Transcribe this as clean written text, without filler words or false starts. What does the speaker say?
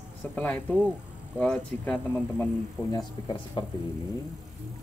Setelah itu jika teman-teman punya speaker seperti ini,